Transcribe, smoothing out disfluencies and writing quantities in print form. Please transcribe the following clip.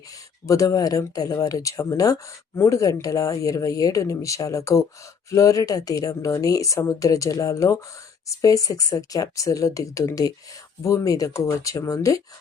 బుధవారం తెల్లవారుజామున 3 గంటల 27 నిమిషాలకు ఫ్లోరిడా తీరంలోని సముద్ర జలాల్లో space X capsule దిగుతుంది. భూమి మీదకు వచ్చే ముందు.